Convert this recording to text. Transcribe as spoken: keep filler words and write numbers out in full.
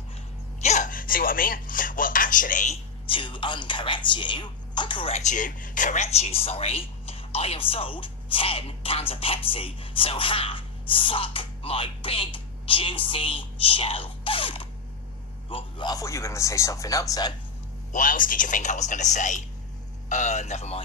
Yeah, see what I mean? Well, actually, to uncorrect you, I correct you, correct you, sorry, I have sold ten cans of Pepsi, so ha, suck my big, juicy shell. Well, I thought you were going to say something else then. What else did you think I was going to say? Uh, never mind.